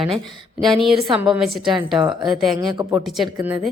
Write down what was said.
ഞാൻ ഈ ഒരു സംഭവം വെച്ചിട്ടാണ് കേട്ടോ തേങ്ങയൊക്കെ പൊട്ടിച്ചെടുക്കുന്നത്.